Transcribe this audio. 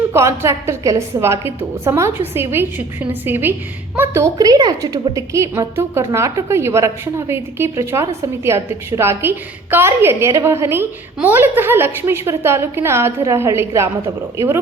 Contractor ಕೆಲಸವಾಗಿದ್ದು, ಸಮಾಜ ಸೇವೆ, ಶಿಕ್ಷಣ ಸೇವೆ ಮತ್ತು ಕ್ರೀಡಾ ಚಟುವಟಿಕೆ ಮತ್ತು ಕರ್ನಾಟಕ ಯುವ ರಕ್ಷಣಾ ವೇದಿಕೆ ಪ್ರಚಾರ ಸಮಿತಿ ಅಧ್ಯಕ್ಷರಾಗಿ ಕಾರ್ಯನಿರ್ವಹಣೆ. ಮೂಲತಃ ಲಕ್ಷ್ಮೇಶ್ವರ ತಾಲೂಕಿನ ಆದರಹಳ್ಳಿ ಗ್ರಾಮದವರು. ಇವರು.